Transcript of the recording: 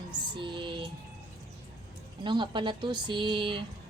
Si ano nga pala to, si